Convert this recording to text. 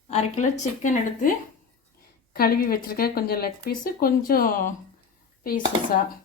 1/2 kilo chicken எடுத்து கழுவி வச்சுருக்கேன். கொஞ்சம் லெக் பீஸு, கொஞ்சம் பீசஸாக.